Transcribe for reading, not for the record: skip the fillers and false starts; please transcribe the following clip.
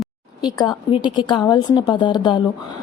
ఇక వీటికి కావాల్సిన పదార్థాలు.